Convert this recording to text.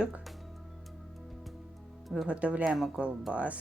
Виготовляємо ковбаски.